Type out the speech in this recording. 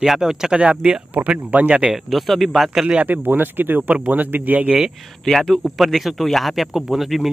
तो यहाँ पे अच्छा खासा आप भी प्रॉफिट बन जाते हैं। दोस्तों अभी बात कर ले यहाँ पे बोनस की, तो ऊपर बोनस भी दिया गया है। तो यहाँ पे ऊपर देख सकते हो, यहाँ पे आपको बोनस भी मिल।